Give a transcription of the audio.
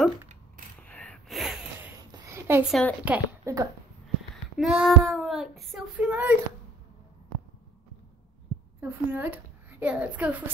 Okay, so, we got now like selfie mode. Selfie mode. Yeah, let's go for